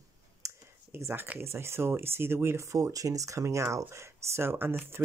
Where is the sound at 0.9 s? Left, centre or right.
Right.